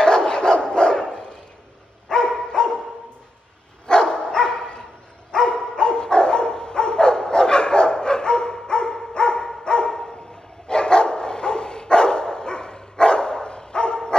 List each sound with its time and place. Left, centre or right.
0.0 s dog: left
3.8 s dog: left